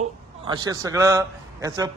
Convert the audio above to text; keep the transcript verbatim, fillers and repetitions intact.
असे सगळं याचं.